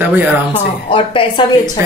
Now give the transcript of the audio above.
है भाई आराम से, और पैसा भी अच्छा।